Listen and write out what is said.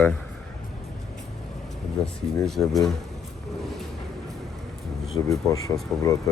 Dla Siny, żeby poszła z powrotem.